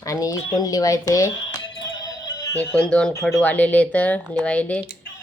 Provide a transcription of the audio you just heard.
आणि इकून लिवायचे, इकून दोन खडू आलेले तर लिवायले.